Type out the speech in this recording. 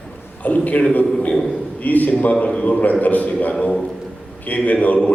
ಅಲ್ಲಿ ಕೇಳಬೇಕು ನೀವು. ಈ ಸಿನಿಮಾದಲ್ಲಿ ಇವ್ರನ್ನ ಕರೆಸಿ ನಾನು KVN ಅವರು.